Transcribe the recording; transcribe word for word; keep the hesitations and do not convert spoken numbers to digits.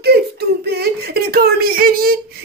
Get stupid, and you call me idiot?